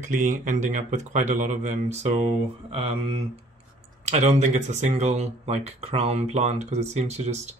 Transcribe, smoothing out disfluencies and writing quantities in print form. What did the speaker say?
Ending up with quite a lot of them. So I don't think it's a single like crown plant, because it seems to just